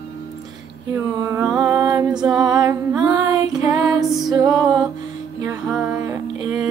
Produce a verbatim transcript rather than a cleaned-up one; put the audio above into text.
Your arms are my castle, your heart is.